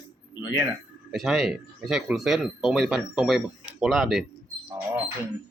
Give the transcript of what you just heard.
อยู่เย็นอ่ะ ไม่ใช่ ไม่ใช่คนละเส้นตรงไปโคราชดิ อ๋อขึ้น